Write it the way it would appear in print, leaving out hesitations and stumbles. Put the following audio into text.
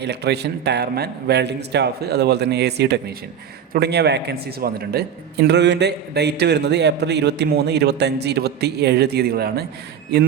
Electrician, tyreman, welding staff, അതുപോലെ തന്നെ AC technician തുടങ്ങിയ വാക്കൻസീസ് വന്നിട്ടുണ്ട്. ഇന്റർവ്യൂവിന്റെ ഡേറ്റ് വരുന്നത് ഏപ്രിൽ 23, 25, 27 തീയതികളാണ്. ഇന്ന്.